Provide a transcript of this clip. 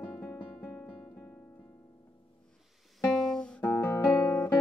(no speech)